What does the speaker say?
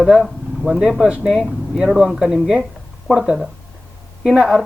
ಒಂದೇ ಪ್ರಶ್ನೆ 2 ಅಂಕ ನಿಮಗೆ ಕೊಡ್ತದ. ಇನ್ನು.